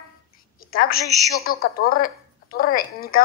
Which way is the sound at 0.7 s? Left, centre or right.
Left.